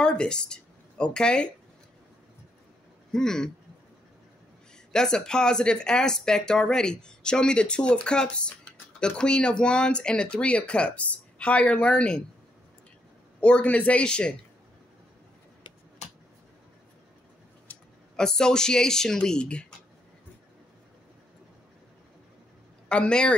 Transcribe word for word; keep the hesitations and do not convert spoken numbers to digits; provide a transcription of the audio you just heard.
Harvest. Okay? Hmm. That's a positive aspect already. Show me the Two of Cups, the Queen of Wands, and the Three of Cups. Higher learning. Organization. Association League. A marriage.